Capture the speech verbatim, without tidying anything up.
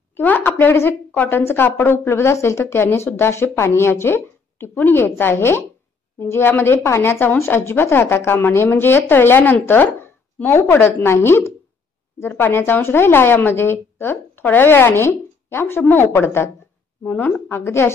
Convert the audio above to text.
किंवा आपल्याकडे जर कॉटनचं कापड उपलब्ध असेल तर त्याने सुद्धा असे पाणी याचे टिपून घ्यायचं आहे. म्हणजे यामध्ये पाण्याचा अंश अजिबात राहता कामा नये, म्हणजे हे तळल्यानंतर मऊ पडत नाहीत. जर पाण्याचा अंश राहिला यामध्ये तर थोड्या वेळाने या अंश मऊ पडतात, म्हणून अगदी.